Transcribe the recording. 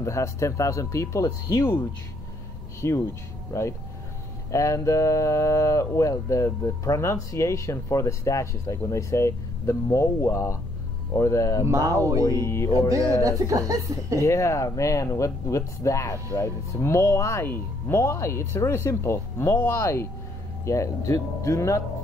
That has 10,000 people. It's huge, huge, right? And well, the pronunciation for the statues, like when they say the Moai or the Moai or Dude, that's a classic. Yeah, man, what's that, right? It's Moai. Moai. It's really simple. Moai. Yeah, do not.